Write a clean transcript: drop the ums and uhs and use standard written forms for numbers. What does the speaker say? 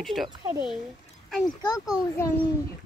Duck. Teddy. And goggles and.